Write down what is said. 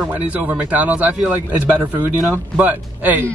Wendy's over McDonald's. I feel like it's better food, you know? But hey,